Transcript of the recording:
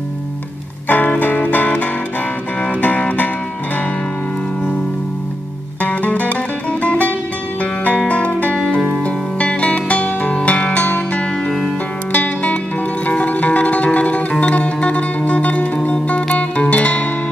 (no speech)